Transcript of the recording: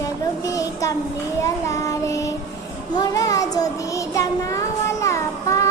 নবী কামলিওয়ালা রে। মোরা যদি ডানাওয়ালা।